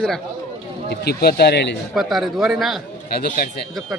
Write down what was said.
ಇದಕ್ಕೆ 26 ಹೇಳಿದೆ. 26. ಇದು ಓರಿನಾ? ಅದು ಕಡ್ಸೆ. ಇದು.